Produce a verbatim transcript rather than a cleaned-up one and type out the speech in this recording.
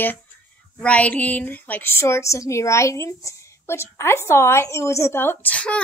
Riding, like shorts of me riding, which I thought it was about time.